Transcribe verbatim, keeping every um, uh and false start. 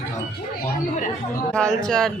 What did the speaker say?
ঝাল চাট।